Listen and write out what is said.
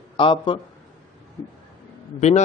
आप बिना।